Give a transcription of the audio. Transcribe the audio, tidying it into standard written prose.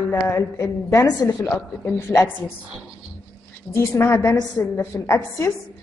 ال dens اللي في ال axis. دي اسمها dens اللي في ال axis.